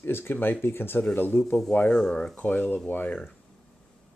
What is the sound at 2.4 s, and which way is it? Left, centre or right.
Speech, left.